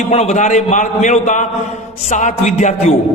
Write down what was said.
પણ વધારે માર્ક મેળવતા સાત વિદ્યાર્થીઓ.